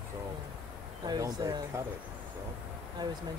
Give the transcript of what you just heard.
So why don't they cut it? So I was mentioning.